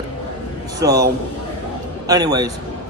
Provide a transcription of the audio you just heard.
So, anyways,